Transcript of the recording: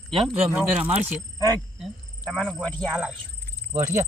એમ રમંદર રમાડશે. એ, તમને ગોઠિયા લાવશું. ગોઠિયા.